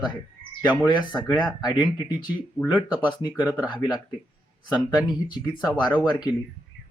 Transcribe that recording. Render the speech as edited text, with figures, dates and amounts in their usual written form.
आहे. त्यामुळे या सगळ्या आयडेंटिटीची उलट तपासणी करत राहावी लागते. संतांनी ही चिकित्सा वारंवार केली.